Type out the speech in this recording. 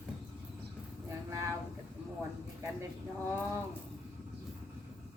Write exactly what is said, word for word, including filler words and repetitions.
เมืองลาวมันก็ม่วนคือกันเด้อพี่น้อง.